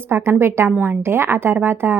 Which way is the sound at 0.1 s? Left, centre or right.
Right.